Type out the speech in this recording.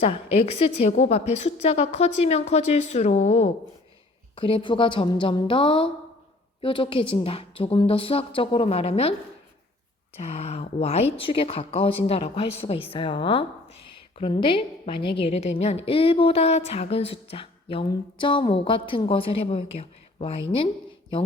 자, x제곱 앞에 숫자가 커지면 커질수록 그래프가 점점 더 뾰족해진다. 조금 더 수학적으로 말하면 자, y축에 가까워진다라고 할 수가 있어요. 그런데 만약에 예를 들면 1보다 작은 숫자 0.5 같은 것을 해볼게요. y는